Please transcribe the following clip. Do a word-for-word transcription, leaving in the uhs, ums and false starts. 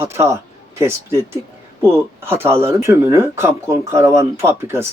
Hata tespit ettik. Bu hataların tümünü Kampkon Karavan Fabrikası.